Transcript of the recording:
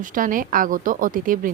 অনুষ্ঠানে আগত অতিথিবৃন্দ।